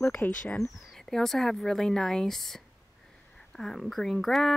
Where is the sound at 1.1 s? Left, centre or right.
Centre.